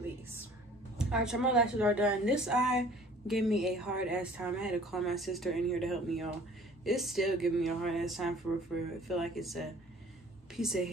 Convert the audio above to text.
These. All right, so my lashes are done. This eye gave me a hard ass time. I had to call my sister in here to help me, y'all. It's still giving me a hard ass time for real, for real. I feel like it's a piece of